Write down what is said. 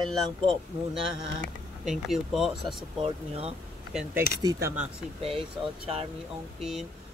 Yan lang po muna ha. Thank you po sa support nyo. Can text Tita Maxie Page o Charmy Ongpin.